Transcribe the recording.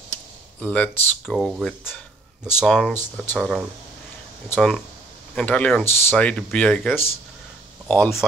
Let's go with the songs that are on. It's on entirely on side B, I guess. All